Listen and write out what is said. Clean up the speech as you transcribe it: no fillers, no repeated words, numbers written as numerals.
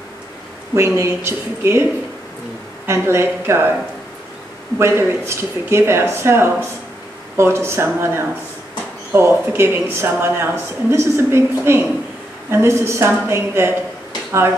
We need to forgive and let go, whether it's to forgive ourselves or to someone else, or forgiving someone else. And this is a big thing, and this is something that I